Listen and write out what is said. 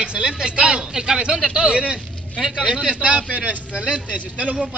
Excelente estado. El cabezón de todo. Mire, Es el cabezón de este está todo. Pero excelente. Si usted lo ocupa.